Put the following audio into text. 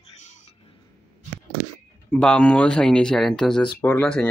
Vamos a iniciar entonces por la señal.